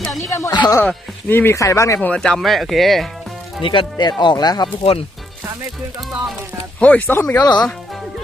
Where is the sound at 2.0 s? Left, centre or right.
Centre.